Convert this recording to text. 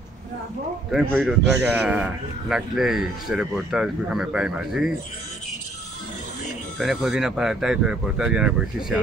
Τον έχω δει τον Τράγκα να κλαίει σε ρεπορτάζ που είχαμε πάει μαζί. Τον έχω δει να παρατάει το ρεπορτάζ για να βοηθήσει.